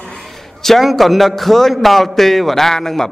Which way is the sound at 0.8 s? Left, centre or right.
Centre.